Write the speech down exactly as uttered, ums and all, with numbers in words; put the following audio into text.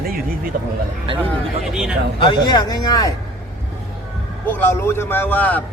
นี่อยู่ที่พี่ตกลงกัน อันนี้อยู่ที่เขาตกลงกัน เอาอย่างเงี้ยง่าย ๆ พวกเรารู้ใช่ไหมว่า